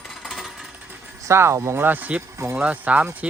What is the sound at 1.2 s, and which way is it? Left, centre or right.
Speech, centre.